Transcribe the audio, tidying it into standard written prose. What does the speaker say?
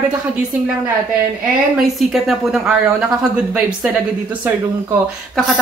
Kakagising lang natin and may sikat na po ng araw. Nakaka-good vibes talaga dito sa room ko.